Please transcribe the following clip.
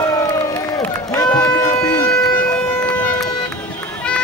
Le premier but.